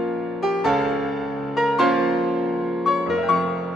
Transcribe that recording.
(no speech)